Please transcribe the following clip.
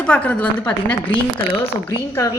பார்க்குறது வந்து பார்த்தீங்கன்னா green colour. So green கலரில்.